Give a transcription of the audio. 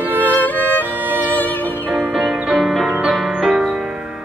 (no speech)